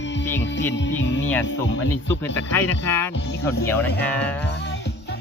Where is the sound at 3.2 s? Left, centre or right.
Left.